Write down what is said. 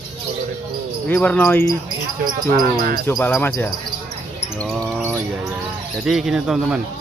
10.000. Ini warna hijau, hijau pala Mas ya. Oh iya. Jadi gini teman-teman.